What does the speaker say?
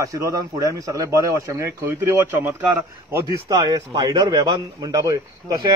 आशिर्वादान फुडें आमी सगळे बरे वचचे. म्हणजे खंय तरी हो चमत्कार हो दिसता, हे स्पायडर वेबान म्हणटा पळय तशें.